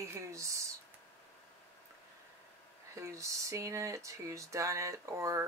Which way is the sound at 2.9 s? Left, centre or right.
Right.